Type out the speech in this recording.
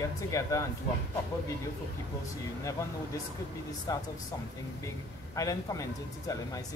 Get together and do a proper video for people so you never know, this could be the start of something big. I then commented to tell him, I said,